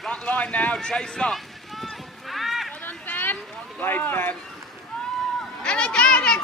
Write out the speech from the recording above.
That line now, chase up. Well done, Fem. Play, Fem. And again.